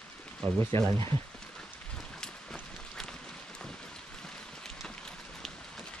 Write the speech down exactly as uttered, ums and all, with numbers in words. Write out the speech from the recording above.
Bagus jalannya.